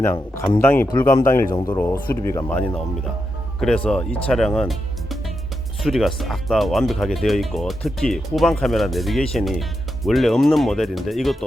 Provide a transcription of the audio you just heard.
그냥 감당이 불감당일 정도로 수리비가 많이 나옵니다. 그래서 이 차량은 수리가 싹 다 완벽하게 되어 있고, 특히 후방 카메라 내비게이션이 원래 없는 모델인데 이것도